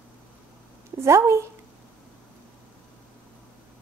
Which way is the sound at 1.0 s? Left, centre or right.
Right.